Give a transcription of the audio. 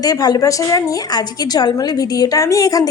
ভালোবাসা জানিয়ে আজকের ঝলমলে ভিডিওটা আমি এখান।